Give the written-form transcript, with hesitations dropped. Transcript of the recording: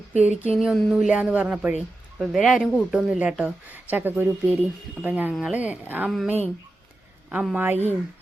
ഉപ്പേരിക്ക് ഇനി ഒന്നുമില്ല എന്ന് പറഞ്ഞപ്പോഴേ അപ്പോൾ ഇവരാരും കൂട്ടൊന്നുമില്ല കേട്ടോ ചക്കക്കുരു ഉപ്പേരി. അപ്പം ഞങ്ങൾ അമ്മയും അമ്മായിയും.